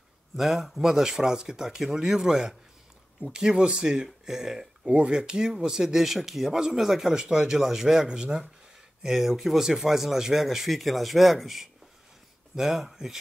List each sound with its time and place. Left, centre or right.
0.4 s speech: centre